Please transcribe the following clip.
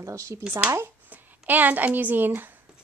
Little sheepy's eye. And I'm using